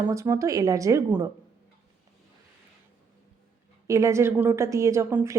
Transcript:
চামচ মতো এলাচের গুঁড়ো। এলাচের গুঁড়োটা দিয়ে যখন